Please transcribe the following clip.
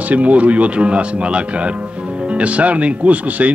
Moro e outro nasce malacar. É sarna em Cusco sem